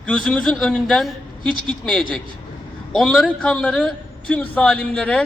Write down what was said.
Gözümüzün önünden hiç gitmeyecek. Onların kanları tüm zalimlere.